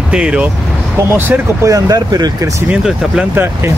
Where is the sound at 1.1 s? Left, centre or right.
Right.